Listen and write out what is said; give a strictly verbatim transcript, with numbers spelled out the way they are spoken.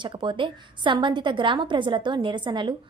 చకపోతే సంబంధిత గ్రామ ప్రజలతో నిరసనలు.